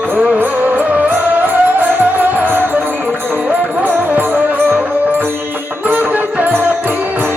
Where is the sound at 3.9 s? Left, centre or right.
Right.